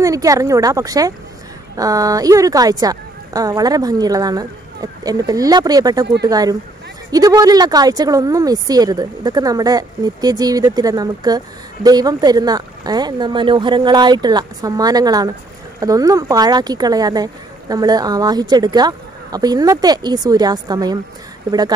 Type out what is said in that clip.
എനിക്ക് അറിഞ്ഞൂടാ. പക്ഷേ ഈ ഒരു കാഴ്ച വളരെ ഭംഗിയുള്ളതാണ്. എന്റെ എല്ലാ പ്രിയപ്പെട്ട കൂട്ടുകാരും ഇതുപോലുള്ള കാഴ്ചകളൊന്നും മിസ് ചെയ്യരുത്. ഇതൊക്കെ നമ്മുടെ നിത്യജീവിതത്തിൽ നമുക്ക് ദൈവം തരുന്ന മനോഹരങ്ങളായിട്ടുള്ള സമ്മാനങ്ങളാണ്. അതൊന്നും പാഴാക്കി കളയാതെ നമ്മൾ ആവാഹിച്ചെടുക്കുക. അപ്പോൾ ഇന്നത്തെ ഈ സൂര്യാസ്തമയം ഇവിടെ.